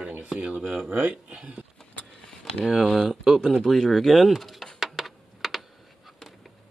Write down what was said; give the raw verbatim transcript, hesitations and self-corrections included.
Starting to feel about right. Now uh, open the bleeder again.